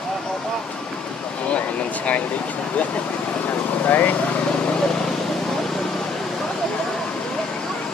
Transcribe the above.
មិនឆ្ងាញ់ដូចឈ្មោះទេ។